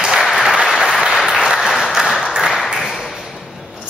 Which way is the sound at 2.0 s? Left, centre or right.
Centre.